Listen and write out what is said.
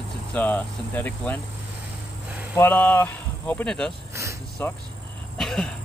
It's a synthetic blend. But hoping it does. This sucks.